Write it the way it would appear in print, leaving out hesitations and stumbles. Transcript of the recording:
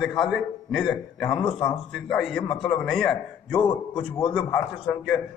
दिखा ले, नहीं दे। हम लोग सहनशीलता ये मतलब नहीं है जो कुछ बोल दो भारतीय संघ के।